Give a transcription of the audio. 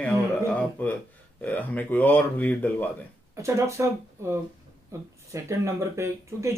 और आप हमें कोई और ब्रीड डलवा दें। अच्छा डॉक्टर साहब, सेकंड नंबर पे चूंकि।